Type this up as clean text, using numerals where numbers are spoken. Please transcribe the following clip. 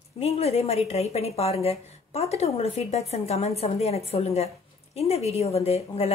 நீங்களும் இதே மாதிரி ட்ரை பண்ணி பாருங்கள். பார்த்துட்டு உங்களோட ஃபீட்பேக்ஸ் அண்ட் கமெண்ட்ஸை வந்து எனக்கு சொல்லுங்கள். இந்த வீடியோ வந்து உங்கள்